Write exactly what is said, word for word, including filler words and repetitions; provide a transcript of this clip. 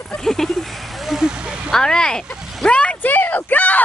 Okay. All right. Round two, go!